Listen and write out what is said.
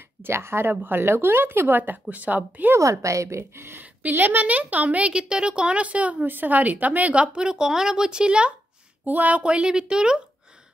ଯାହାର ଭଲ ଗୁଣ ଥିବ, ତାକୁ ସଭିଏଁ ଭଲ ପାଇବେ। ପିଲାମାନେ, ତମେ ଏ ଗୀତରୁ କ'ଣ, ସରି, ତମେ ଏ ଗପରୁ କ'ଣ ବୁଝିଲ କୁଆ ଆଉ କୋଇଲି ଭିତରୁ?